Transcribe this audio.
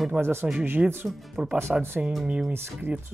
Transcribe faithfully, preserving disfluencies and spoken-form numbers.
Muito mais ação Jiu-Jitsu, por passar de cem mil inscritos.